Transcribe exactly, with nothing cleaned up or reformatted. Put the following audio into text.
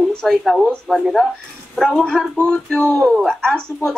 हुन सकेका होस् भनेर र उहाँहरूको त्यो आँसुको।